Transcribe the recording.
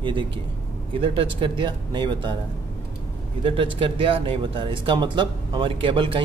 ये देखिए, इधर टच कर दिया, नहीं बता रहा है, इधर टच कर दिया, नहीं बता रहा है। इसका मतलब हमारी केबल कहीं।